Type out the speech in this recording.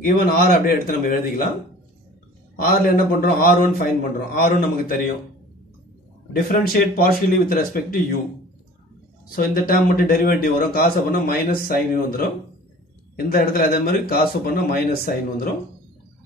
Given R அப்படியே எடுத்து நம்ம எழுதிக்கலாம். ஆர்ல என்ன பண்ணுறோம்? R1 fine பண்ணுறோம். R1 நமக்கு தெரியும். Differentiate partially with respect to u. So இந்த டேர்ம் மட்டும் டெரிவேட்டிவ் வரும். காசை பண்ணால் minus sign you வந்துடும். இந்த இடத்துல அதே மாதிரி காசு பண்ணால் மைனஸ் சைன் வந்துடும்.